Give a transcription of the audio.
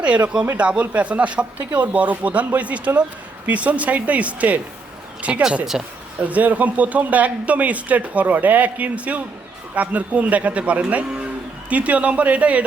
এরকমই ডাবল পেছনা। সব থেকে ওর বড় প্রধান বৈশিষ্ট্য হলো পিছন সাইডটা স্ট্রেট, ঠিক আছে? যেরকম প্রথমটা একদমই স্ট্রেট ফরওয়ার্ড, 1 ইঞ্চিও আপনার কম দেখাতে পারেন নাই। তৃতীয় নম্বর এটা।